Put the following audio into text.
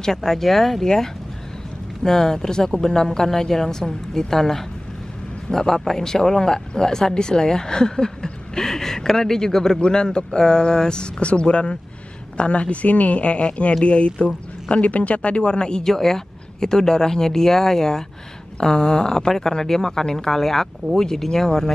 Cat aja dia. Nah, terus aku benamkan aja langsung di tanah. Nggak apa-apa, insya Allah nggak sadis lah ya. Karena dia juga berguna untuk kesuburan tanah di sini. Ee-nya dia itu kan dipencet tadi warna hijau ya, itu darahnya dia ya. Karena dia makanin kale aku, jadinya warna.